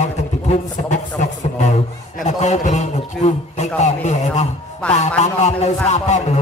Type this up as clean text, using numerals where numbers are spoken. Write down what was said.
ទាំងពីភូមិសបុកស្រុកសម្បូរនគរពលីនៅជួដីកងមាសឯណោះបាទបាននាំនៅស្វាពម។